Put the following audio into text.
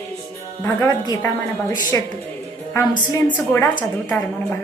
భగవద్గీత మన భవిష్యత్తు. ఆ ముస్లిమ్స్ కూడా చదువుతారు మన.